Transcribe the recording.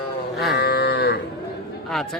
হ্যাঁ, আচ্ছা।